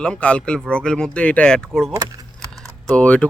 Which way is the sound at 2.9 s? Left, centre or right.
Centre.